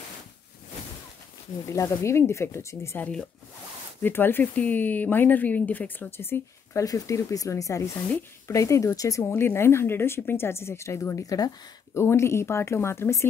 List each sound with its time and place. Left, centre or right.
1.7 s a woman's voice: left
4.0 s speech: left
6.8 s speech: left
9.2 s a woman's voice: left